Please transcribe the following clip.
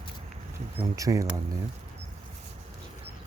병충해가 왔네요.